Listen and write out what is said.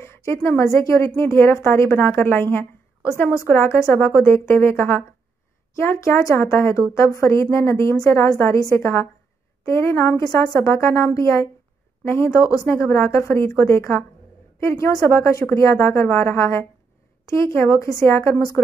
जो इतने मज़े की और इतनी ढेर अफ्तारी बना कर लाई हैं। उसने मुस्कुराकर सबा को देखते हुए कहा, यार क्या चाहता है तू? तब फरीद ने नदीम से राजदारी से कहा, तेरे नाम के साथ सबा का नाम भी आए। नहीं तो। उसने घबराकर फरीद को देखा, फिर क्यों सबा का शुक्रिया अदा करवा रहा है? ठीक है, वो खिसिया कर मुस्कुरा।